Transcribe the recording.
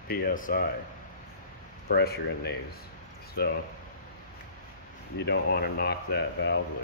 PSI pressure in these. So you don't want to knock that valve